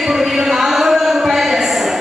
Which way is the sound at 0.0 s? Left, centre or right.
Centre.